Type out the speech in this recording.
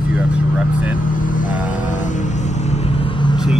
A few extra reps in. Cheat.